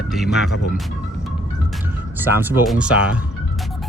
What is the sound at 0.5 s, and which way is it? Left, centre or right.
Speech, left.